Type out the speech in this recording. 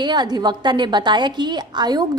अधिवक्ता ने बताया कि आयोग।